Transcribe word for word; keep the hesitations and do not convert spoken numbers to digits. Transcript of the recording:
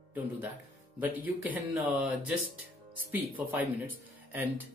Don't do that. But you can uh, just speak for five minutes and.